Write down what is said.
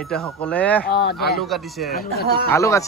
আইতাসকলে আলু কাটিছে, আলু।